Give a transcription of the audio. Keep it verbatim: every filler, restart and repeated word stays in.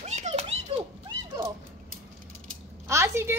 Wiggle, wiggle, wiggle. Ozzy, do.